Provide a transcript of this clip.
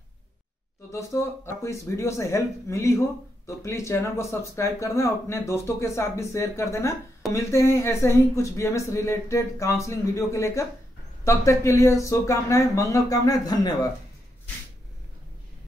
तो दोस्तों आपको इस वीडियो से हेल्प मिली हो तो प्लीज चैनल को सब्सक्राइब करना और अपने दोस्तों के साथ भी शेयर कर देना। तो मिलते हैं ऐसे ही कुछ BMS related counselling video के लेकर, तब तक के लिए शुभकामनाएं, मंगल कामनाएं, धन्यवाद।